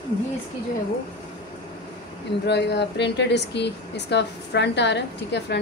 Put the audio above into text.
ये इसकी जो है वो प्रिंटेड इसका फ्रंट आ रहा है, ठीक है। फ्रंट।